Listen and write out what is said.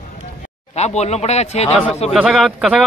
हाँ, बोलना पड़ेगा, 6900। कसा?